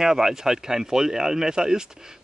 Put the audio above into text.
Weil es halt kein Vollerlmesser ist.